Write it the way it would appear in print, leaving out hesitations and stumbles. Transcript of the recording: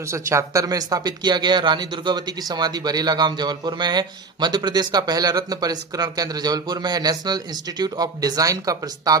1976 में स्थापित किया गया। रानी दुर्गावती की समाधि बरेला गांव जबलपुर में है। मध्य प्रदेश का पहला रत्न परिष्करण केंद्र जबलपुर में है। National institute of design का प्रस्ताव।